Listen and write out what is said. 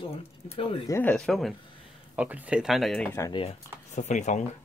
On. You filming? Yeah, it's filming. I could take the time out, you don't need time, do you? It's a funny song.